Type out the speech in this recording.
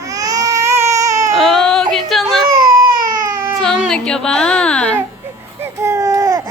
어, 괜찮아. 처음 느껴봐.